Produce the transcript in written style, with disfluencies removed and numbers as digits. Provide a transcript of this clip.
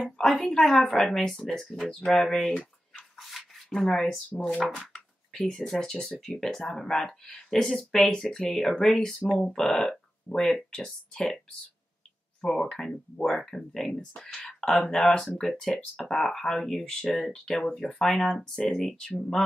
I think I have read most of this because it's very, very small pieces. There's just a few bits I haven't read. This is basically a really small book with just tips for kind of work and things. There are some good tips about how you should deal with your finances each month.